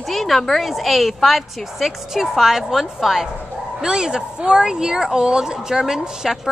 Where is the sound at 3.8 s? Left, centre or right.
Centre.